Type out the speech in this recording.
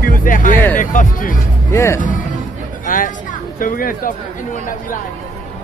People say hi in their costume. Yeah. Alright, so we're gonna start with anyone that we like.